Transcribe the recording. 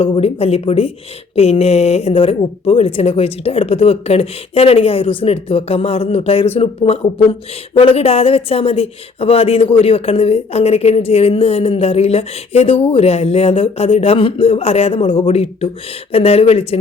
പൊടി, മല്ലിപ്പൊടി, പിന്നെ എന്താ പറയുക, ഉപ്പ്, വെളിച്ചെണ്ണ ഒക്കെ ഒഴിച്ചിട്ട് അടുപ്പത്ത് വെക്കുകയാണ്. ഞാനാണെങ്കിൽ ഐറൂസിന് എടുത്ത് വെക്കാൻ മറന്നിട്ട്. ഐറൂസിന് ഉപ്പും മുളകിടാതെ വെച്ചാൽ മതി. അപ്പോൾ അതിൽ നിന്ന് കോരി വെക്കണം. അങ്ങനെയൊക്കെയാണ് ചെയ്യുന്നത്. ഇന്ന് ഞാൻ എന്താ അറിയില്ല, ഏതോ ഒരു അല്ലേ അതിടാൻ അറിയാതെ മുളക് പൊടി ഇട്ടു. എന്തായാലും വെളിച്ചെണ്ണ.